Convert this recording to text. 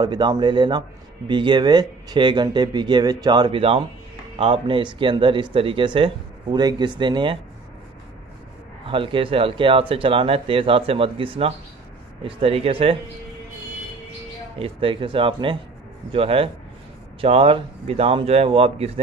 बादाम ले लेना, भीगे हुए 6 घंटे भीगे हुए 4 बादाम आपने इसके अंदर इस तरीके से पूरे घिस देने हैं। हल्के से हल्के हाथ से चलाना है, तेज़ हाथ से मत घिसना। इस तरीके से आपने जो है 4 बादाम जो है वो आप घिस दें।